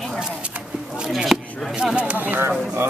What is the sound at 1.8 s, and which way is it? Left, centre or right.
Speech, centre.